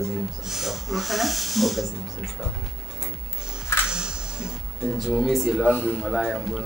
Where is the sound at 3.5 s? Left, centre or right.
Centre.